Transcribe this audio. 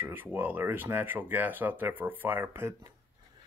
As well. There is natural gas out there for a fire pit.